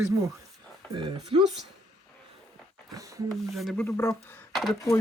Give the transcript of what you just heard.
Візьму флюс. Вже не буду брав припой.